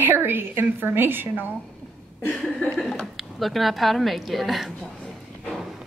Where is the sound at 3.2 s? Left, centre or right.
Centre.